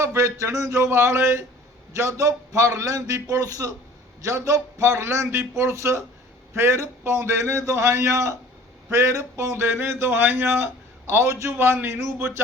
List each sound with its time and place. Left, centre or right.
0.0 s a man's voice: right